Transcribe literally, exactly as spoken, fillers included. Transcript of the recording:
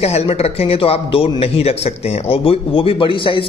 का हेलमेट रखेंगे तो आप दो नहीं रख सकते हैं, और वो वो भी बड़ी साइज।